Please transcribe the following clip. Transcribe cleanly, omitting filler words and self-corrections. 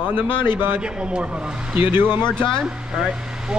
On the money, bud. Get one more, hold on. You gonna do it one more time? All right.